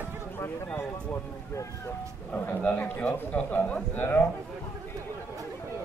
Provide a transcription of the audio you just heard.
Trochę daleki odskok, ale 0.